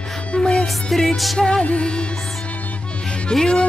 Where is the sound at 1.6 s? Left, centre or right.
Left.